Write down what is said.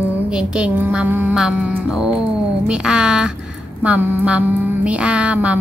เก่งๆ มัมมัม โอ้ มีอา มัมมัม มีอามัม